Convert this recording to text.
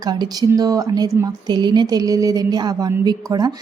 గడిచిందో అనేది మాకు తెలియనే తెలియలేదండి ఆ 1 వీక్ కూడా.